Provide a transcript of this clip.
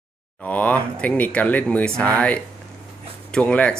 อ๋อเทคนิคการเล่นมือซ้าย ช่วงแรก